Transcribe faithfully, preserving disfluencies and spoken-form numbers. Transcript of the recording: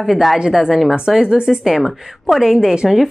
Suavidade das animações do sistema, porém deixam de